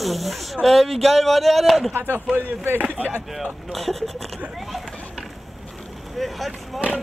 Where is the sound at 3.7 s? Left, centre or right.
Centre.